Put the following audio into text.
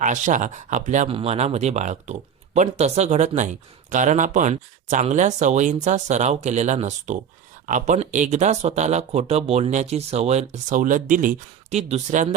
आशा आपल्या मनामध्ये बाळगतो. पण तसं घडत नाही, कारण आपण चांगल्या सवयींचा सराव केलेला नसतो. आपण एकदा स्वतःला खोटं बोलण्याची सवलत दिली की दुसऱ्यांदा.